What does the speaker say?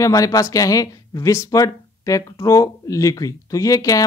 हमारे पास क्या है, विस्पर्ड पेक्ट्रोलिक्वी। तो ये क्या है?